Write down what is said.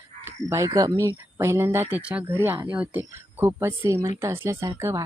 बाई गं, मी पहिल्यांदा त्याच्या घरी आले होते. खूपच श्रीमंत असल्यासारखं.